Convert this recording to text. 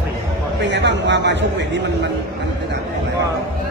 เป็นไงบ้างมาช่วงเวทนี้มันอึดอัดตรงไหน ก็